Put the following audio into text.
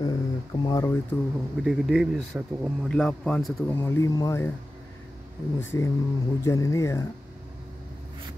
Kemarau itu gede-gede, bisa 1,8, 1,5 ya. Di musim hujan ini ya.